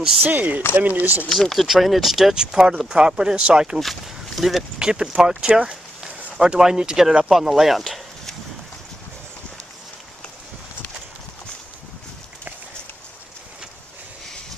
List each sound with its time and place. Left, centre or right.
0.2 s speech: right
1.3 s speech: centre
3.8 s speech: centre
4.7 s speech: centre
5.5 s a sound: right
6.3 s speech: centre